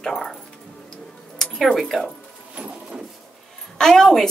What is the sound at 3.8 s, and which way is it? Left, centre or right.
Speech, centre.